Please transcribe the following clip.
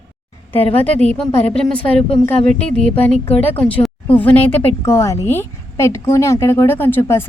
తర్వాత దీపం పరబ్రహ్మ స్వరూపం కాబట్టి దీపానికి కూడా కొంచెం పువ్వునైతే పెట్టుకోవాలి. పెట్టుకుని అక్కడ కూడా కొంచెం పసుపు.